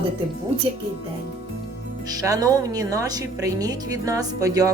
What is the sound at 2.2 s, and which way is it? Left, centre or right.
Speech, centre.